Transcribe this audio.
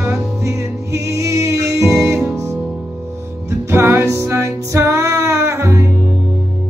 Nothing heals the past like time.